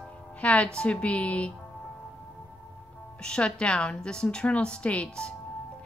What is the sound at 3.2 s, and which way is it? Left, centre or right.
A woman's voice, centre.